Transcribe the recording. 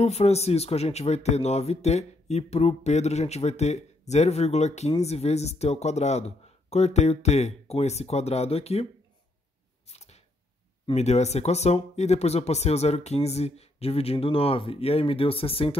Para o Francisco a gente vai ter 9t e para o Pedro a gente vai ter 0,15 vezes t ao quadrado. Cortei o t com esse quadrado aqui, me deu essa equação, e depois eu passei o 0,15 dividindo 9, e aí me deu 60.